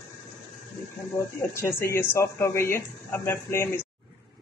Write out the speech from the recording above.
देखें बहुत ही अच्छे से ये सॉफ्ट हो गई है। अब मैं फ्लेम।